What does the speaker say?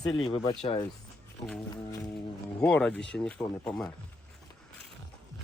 Селі, вибачаюсь, в городі ще ніхто не помер.